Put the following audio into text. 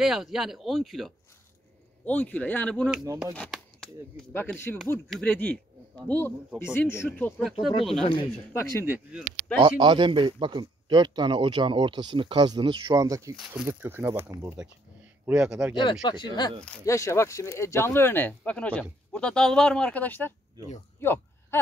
Veya yani 10 kilo. 10 kilo. Yani bunu Normal bakın şimdi bu gübre değil. Bu bizim şu toprakta bulunan. Düzenleyici. Bak şimdi. Ben şimdi Adem Bey bakın 4 tane ocağın ortasını kazdınız. Şu andaki fındık köküne bakın buradaki. Buraya kadar gelmiş kök. Evet bak şimdi yaşa bak şimdi canlı örneği. Bakın hocam. Bakın. Burada dal var mı arkadaşlar? Yok. Yok.